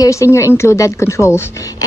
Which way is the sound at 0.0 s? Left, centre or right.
Centre.